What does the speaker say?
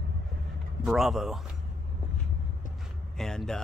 Bravo. And